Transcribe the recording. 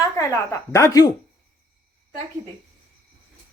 टाकायला आता. दाखवू. टाकी ते.